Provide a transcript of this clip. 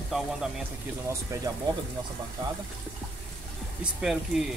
Tá o andamento aqui do nosso pé de abóbora, da nossa bancada. Espero que